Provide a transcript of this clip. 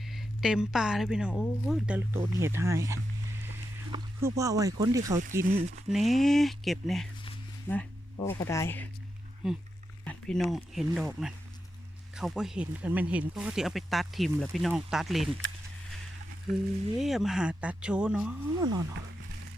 เต็มป่าเลยพี่น้องโอ้ยแต่ละตัวเห็ดให้ คือว่าเอาไว้คนที่เขากินแน่เก็บแน่ นะโอ้ก็ได้ พี่น้องเห็นดอกนั่น เขาก็เห็นกันมันเห็นเขาก็จะเอาไปตัดทิมแหละพี่น้องตัดเลน เฮ้ยมาหาตัดโชว์เนาะเนาะเนาะ